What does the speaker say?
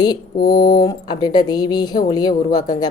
ஓம் அப்படின்ற தெய்வீக ஒளியை உருவாக்குங்க.